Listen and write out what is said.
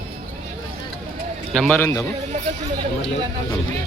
Number ఉందా?